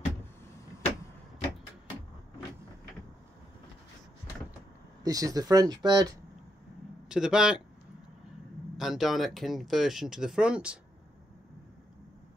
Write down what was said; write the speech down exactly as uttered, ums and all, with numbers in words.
This is the French bed to the back and dinette conversion to the front.